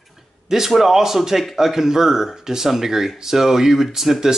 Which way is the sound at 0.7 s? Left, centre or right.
Centre.